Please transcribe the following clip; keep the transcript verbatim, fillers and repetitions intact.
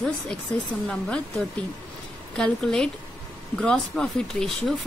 Exercise sum number thirteen. Calculate gross profit ratio.